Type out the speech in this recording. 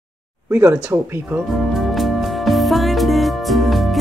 We gotta talk, people. Find it.